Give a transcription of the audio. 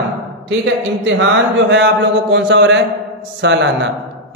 ठीक है, इम्तिहान जो है आप लोगों को कौन सा हो रहा है, सालाना।